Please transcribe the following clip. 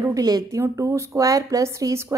Root ले लेती हूँ, 2 square plus 3 square.